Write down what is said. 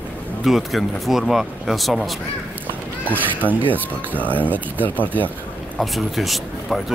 Duhet të kenë reforma edhe sa ma shpejt. Kush është pengesë për këtë? A janë vetë liderë partiak? Absolutisht. Pajtohem.